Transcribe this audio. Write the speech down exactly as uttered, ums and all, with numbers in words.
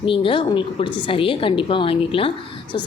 நீங்கள் உங்களுக்கு பிடிச்ச சாரியை கண்டிப்பாக வாங்கிக்கலாம். ஸோ.